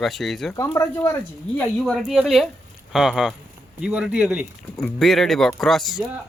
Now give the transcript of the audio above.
का शेळीचं? कमराची वराची ही ही वराठी वेगळी आहे. हा हा ही वराठी वेगळी. बेरडे बा क्रॉस. या.